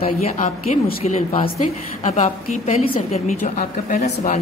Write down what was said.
ये आपके मुश्किल अल्फाज थे। अब आपकी पहली सरगर्मी, जो आपका पहला सवाल।